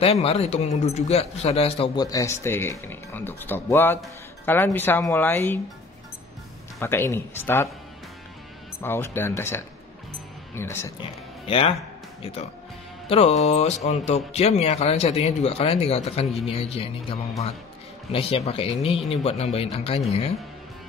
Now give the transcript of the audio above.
Timer, hitung mundur juga, terus ada stopwatch ST kayak gini. Untuk stopwatch kalian bisa mulai pakai ini, start, pause, dan reset. Ini resetnya ya, gitu. Terus untuk jamnya kalian settingnya juga kalian tinggal tekan gini aja, ini gampang banget. Nextnya pakai ini buat nambahin angkanya.